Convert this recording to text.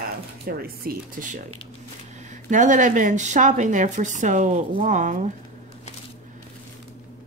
Have the receipt to show you. Now that I've been shopping there for so long,